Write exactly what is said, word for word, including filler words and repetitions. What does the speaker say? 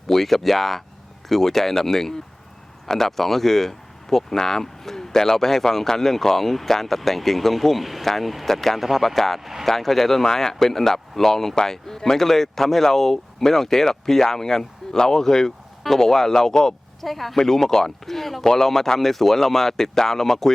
ปุ๋ยกับยาคือหัวใจอันดับหนึ่ง อันดับสองก็คือพวกน้ำแต่เราไปให้ความสำคัญเรื่องของการตัดแต่งกิ่งทรงพุ่ม การจัดการสภาพอากาศ การเข้าใจต้นไม้อะเป็นอันดับรองลงไป มันก็เลยทำให้เราไม่ต้องเจ๊หรอกพี่ยาเหมือนกัน เราก็เคยก็บอกว่าเราก็ ใช่ค่ะ ไม่รู้มาก่อน ใช่เรา พอเรามาทำในสวนเรามาติดตามเรามาคุย